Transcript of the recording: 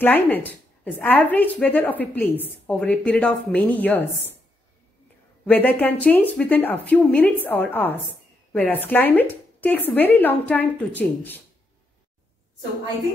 Climate is average weather of a place over a period of many years. Weather can change within a few minutes or hours, whereas climate takes very long time to change. So I think